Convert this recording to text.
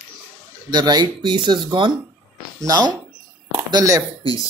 The right piece is gone. Now the left piece.